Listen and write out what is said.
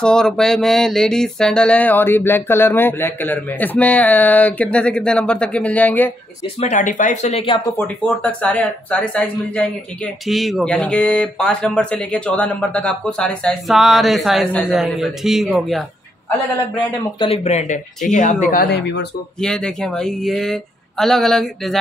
100 रुपए में ladies sandal है और ये ब्लैक कलर में। ब्लैक कलर में। इसमें कितने से कितने नंबर तक के मिल जाएंगे? इसमें 35 से लेके आपको 44 तक सारे साइज मिल जाएंगे, ठीक है। ठीक हो गया। यानी कि 5 नंबर से लेके 14 नंबर तक आपको सारे साइज मिल जाएंगे। ठीक हो गया। अलग अलग ब्रांड है, मुख्तलिफ ब्रांड है, ठीक है। आप दिखा दें व्यूअर्स को। ये देखें भाई, ये अलग अलग डिजाइन।